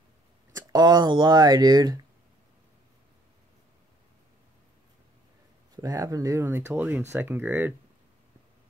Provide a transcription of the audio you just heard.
It's all a lie, dude. That's what happened, dude, when they told you in second grade.